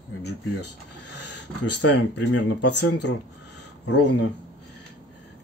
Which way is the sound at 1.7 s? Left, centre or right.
Left.